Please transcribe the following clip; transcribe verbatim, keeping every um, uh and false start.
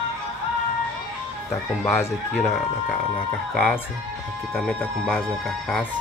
Tá com base aqui na, na, na carcaça. Aqui também tá com base na carcaça.